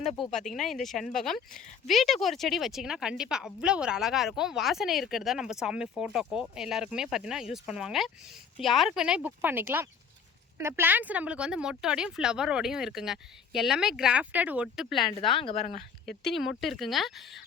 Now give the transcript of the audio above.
இந்த பூ பார்த்தீங்கன்னா இந்த செண்பகம். வீட்டுக்கு ஒரு செடி வச்சிங்கன்னா கண்டிப்பாக அவ்வளோ ஒரு அழகாக இருக்கும். வாசனை இருக்கிறதா நம்ம சாமி ஃபோட்டோக்கோ எல்லாருக்குமே பார்த்தீங்கன்னா யூஸ் பண்ணுவாங்க. யாருக்கு வேணால் புக் பண்ணிக்கலாம். இந்த பிளான்ட்ஸ் நம்மளுக்கு வந்து மொட்டோடையும் ஃப்ளவரோடையும் இருக்குங்க. எல்லாமே கிராஃப்டட் ஒட்டு பிளான்ட் தான். அங்கே பாருங்கள் எத்தனை மொட்டு இருக்குங்க.